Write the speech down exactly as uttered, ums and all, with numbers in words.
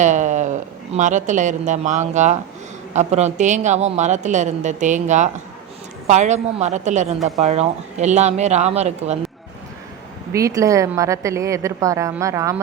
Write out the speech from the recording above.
மரத்தில் இருந்த மாங்காய், அப்புறம் தேங்காவும் மரத்தில் இருந்த தேங்காய், பழமும் மரத்தில் இருந்த பழம் எல்லாமே ராமருக்கு வந்து வீட்டில் மரத்திலே எதிர்பாராமல் ராமர்.